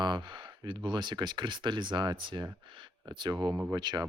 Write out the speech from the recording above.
Відбулася якась кристалізація цього омивача.